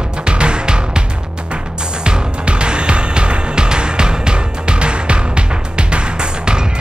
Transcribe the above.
(no speech)